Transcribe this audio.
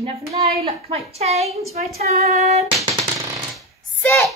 You never know, luck might change. My turn. 6.